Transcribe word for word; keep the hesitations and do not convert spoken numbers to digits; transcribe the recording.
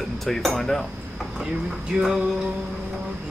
Until you find out. Here we go.